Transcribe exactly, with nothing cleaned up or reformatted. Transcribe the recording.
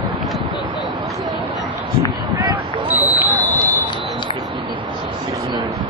Sixty-nine.